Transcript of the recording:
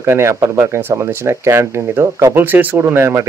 కానీ అప్పర్ బర్ఖాన్కి సంబంధించిన క్యాంటీన్ ఇది. కపుల్ సీట్స్ కూడా ఉన్నాయన్నమాట.